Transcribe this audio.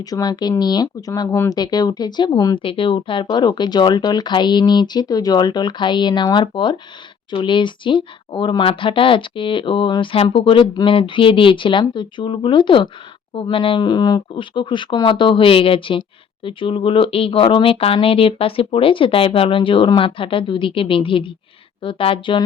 কুচুমাকে নিয়ে, কুচুমা ঘুম থেকে উঠেছে। ঘুম থেকে ওঠার পর ওকে জল টল খাইয়ে নিয়েছি। তো জল টল খাইয়ে নেওয়ার পর চলে এসেছি। ওর মাথাটা আজকে ও শ্যাম্পু করে মানে ধুয়ে দিয়েছিলাম। তো চুলগুলো তো খুব মানে উস্কো খুস্কো মতো হয়ে গেছে। তো চুলগুলো এই গরমে কানের এপাশে পড়েছে, তাই ভাবলাম যে ওর মাথাটা দুদিকে বেঁধে দিই। তো তার জন্য।